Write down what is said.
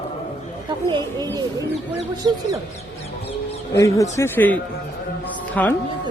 তখন এই এই এই উপরে বসেছিল। এই হচ্ছে সেই স্থান।